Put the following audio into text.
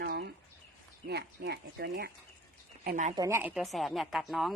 น้อง เนี่ยไอตัวเนี้ย ไอหมาตัวเนี้ยไอตัวแสบเนี่ยกัดน้อง